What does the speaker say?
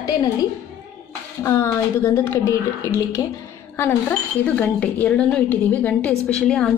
ತಟ್ಟೆನಲ್ಲಿ ಇದು ಗಂಧದ ಕಡ್ಡಿ ಇಡಲಿಕ್ಕೆ, ಆನಂತರ ಇದು ಗಂಟೆ, ಎರಡನ್ನೂ ಇಟ್ಟಿದ್ದೀವಿ. ಗಂಟೆ ಎಸ್ಪೆಷಲಿ.